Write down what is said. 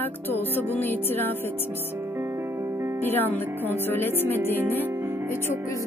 Da olsa bunu itiraf etmiş. Bir anlık kontrol etmediğini ve çok üzgün.